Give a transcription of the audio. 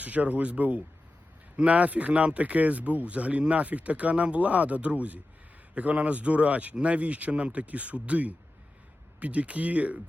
Чергу СБУ. Нафіг нам таке СБУ? Взагалі нафіг така нам влада, друзі, як вона нас дурачить. Навіщо нам такі суди, під які